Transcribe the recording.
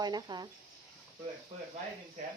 อยนะคะ เปิดไว้100,000